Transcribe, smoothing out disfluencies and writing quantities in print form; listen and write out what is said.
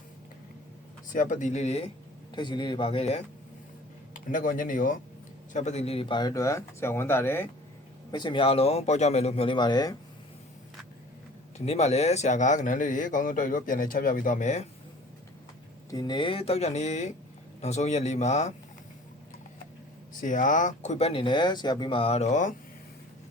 ဆရာပတ်တီလေးတွေထိပ်စီလေးတွေပါခဲ့တယ်။မနေ့ကညနေရောဆရာပတ်တီလေးတွေပါတဲ့အတွက်ဆရာဝမ်းသာတယ်။မိတ်ဆွေများအားလုံးပေါက်ကြမယ်လို့မျှော်လင့်ပါတယ်။ဒီနေ့မှလည်းဆရာကဂဏန်းလေးတွေအကောင်းဆုံးတွက်ပြီးတော့ပြန်လည်ချပြပေးသွားမယ်။ဒီနေ့သောကြာနေ့နောက်ဆုံးရက်လေးမှာဆရာခွေပတ်နေနဲ့ဆရာပေးမှာကတော့။